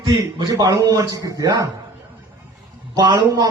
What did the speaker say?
म्हणजे बाळूमामाची कीर्ती. हा, बाळूमामा.